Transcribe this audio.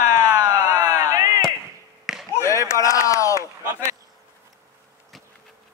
Bien parado.